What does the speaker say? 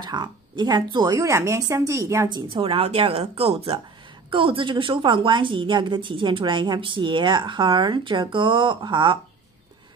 长。你看左右两边相接一定要紧凑，然后第二个构字，构字这个收放关系一定要给它体现出来。你看撇横折钩，好。